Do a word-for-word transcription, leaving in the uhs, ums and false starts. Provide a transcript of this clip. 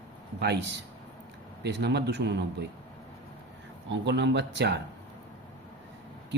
বাইশ, page number দুশো উননব্বই। অঙ্ক নাম্বার চার। কি?